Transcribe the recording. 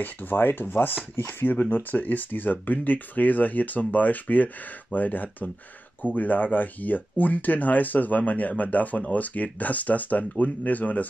Recht weit. Was ich viel benutze, ist dieser Bündigfräser hier zum Beispiel, weil der hat so ein Kugellager hier unten, heißt das, weil man ja immer davon ausgeht, dass das dann unten ist. Wenn man das